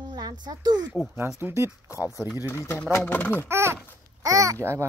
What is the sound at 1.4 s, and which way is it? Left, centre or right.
Speech, right.